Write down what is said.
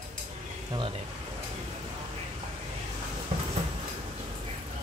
Rất là đẹp.